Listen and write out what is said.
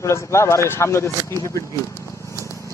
Club, আর এর সামনে দিচ্ছে 300 ফিট ভিউ।